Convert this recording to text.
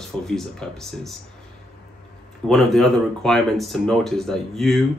For visa purposes. One of the other requirements to note is that you